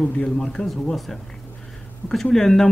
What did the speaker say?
ديال المركز هو 0، وكتولي عندنا.